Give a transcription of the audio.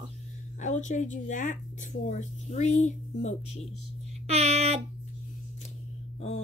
I will trade you that for 3 mochis. Add.